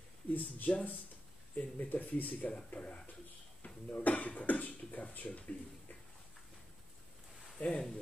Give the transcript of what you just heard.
Is just a metaphysical apparatus in order to capture being. And